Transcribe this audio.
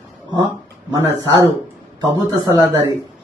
మన సారు ప్రభుత్వ సలహాదారి.